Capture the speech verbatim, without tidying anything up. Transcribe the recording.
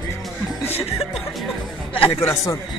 En el corazón.